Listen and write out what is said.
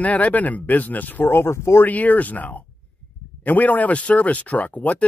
That I've been in business for over 40 years now, and we don't have a service truck. What